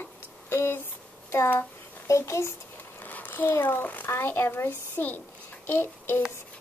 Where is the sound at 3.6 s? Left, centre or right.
Left.